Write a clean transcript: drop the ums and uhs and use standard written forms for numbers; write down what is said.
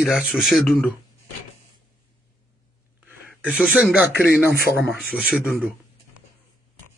Ra sose dundo. E sose nga kere nan fagama sose dundo.